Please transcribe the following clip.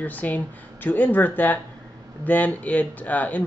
You're seeing to invert that, then it